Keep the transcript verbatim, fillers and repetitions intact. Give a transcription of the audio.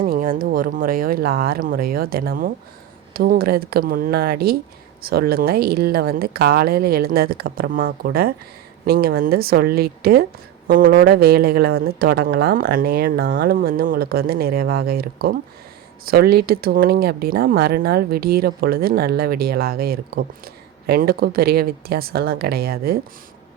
நீங்கள் வந்து ஒரு முறையோ இல்லை ஆறு முறையோ தினமும் தூங்குறதுக்கு முன்னாடி சொல்லுங்கள். இல்லை வந்து காலையில் எழுந்ததுக்கப்புறமா கூட நீங்கள் வந்து சொல்லிவிட்டு உங்களோட வேலைகளை வந்து தொடங்கலாம். அன்றைய நாளும் வந்து உங்களுக்கு வந்து நிறைவாக இருக்கும். சொல்லிட்டு தூங்குனீங்க அப்படின்னா மறுநாள் விடிகிற பொழுது நல்ல விடியலாக இருக்கும். ரெண்டுக்கும் பெரிய வித்தியாசம்லாம் கிடையாது.